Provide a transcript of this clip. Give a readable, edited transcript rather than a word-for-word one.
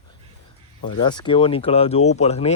રસ કેવો નીકળે જોવું પડે નહીં.